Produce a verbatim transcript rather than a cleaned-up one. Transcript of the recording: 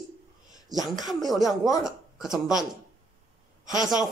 眼看没有亮光了，可怎么办呢？哈桑。